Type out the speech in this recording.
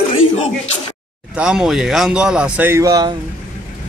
Rico. Estamos llegando a La Ceiba.